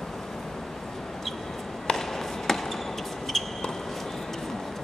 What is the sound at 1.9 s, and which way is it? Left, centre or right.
Chop, centre.